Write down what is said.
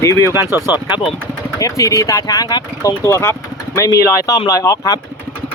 รีวิวกันสดๆครับผม FCD ตาช้างครับ ตรงตัวครับ ไม่มีรอยซ่อมรอยออกครับ